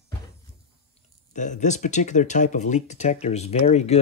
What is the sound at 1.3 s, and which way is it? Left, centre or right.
Speech, left.